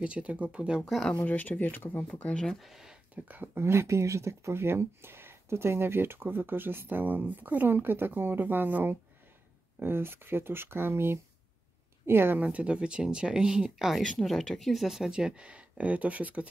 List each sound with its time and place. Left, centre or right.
0.0 s speech: right
1.2 s speech: left
2.0 s speech: left
2.3 s speech: centre
2.6 s speech: centre
3.5 s speech: right
9.8 s speech: right
12.5 s speech: right; by 14.0 s centre
14.2 s speech: centre; by 16.4 s right